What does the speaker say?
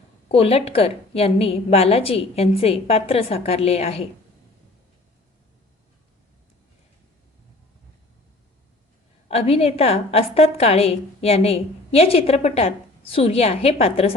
कोल्हटकर यांनी बालाजी यांचे पात्र साकारले आहे. अभिनेता आस्ताद काळे याने या चित्रपटात सूर्या हे पात्र.